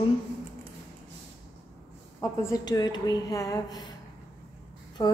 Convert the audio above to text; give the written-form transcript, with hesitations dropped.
Opposite to it we have first.